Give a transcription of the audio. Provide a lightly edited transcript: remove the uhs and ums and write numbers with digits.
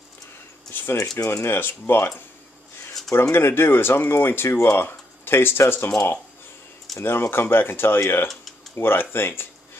Just finished doing this, but what I'm going to do is I'm going to taste test them all, and then I'm going to come back and tell you what I think.